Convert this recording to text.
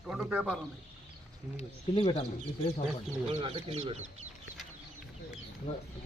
రెండు పేపర్లు ఉన్నాయి. కిందికి పెట్టాను. మీ ప్లేస్. అంటే కిందికి పెట్టు.